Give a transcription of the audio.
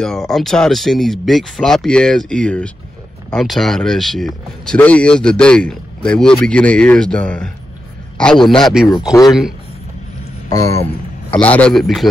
Y'all, I'm tired of seeing these big floppy ass ears. I'm tired of that shit. Today is the day they will be getting ears done. I will not be recording a lot of it because